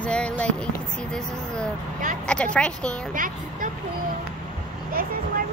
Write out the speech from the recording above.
There, like you can see, this is that's a trash can. That's the pool. This is where.